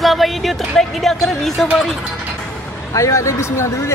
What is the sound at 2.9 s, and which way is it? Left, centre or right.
A man's voice, left.